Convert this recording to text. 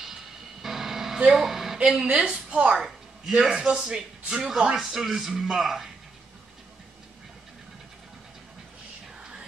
There, in this part, there was supposed to be two bosses. The crystal is mine.